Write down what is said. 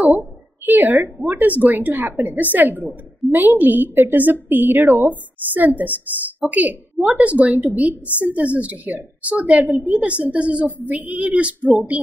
So here, what is going to happen in the cell growth? Mainly, it is a period of synthesis. Okay, what is going to be synthesized here? So there will be the synthesis of various proteins.